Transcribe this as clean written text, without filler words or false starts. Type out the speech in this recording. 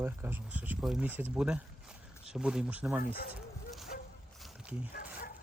Кажу, лошачковий місяць буде. Ще буде, йому ще нема місяця. Такий.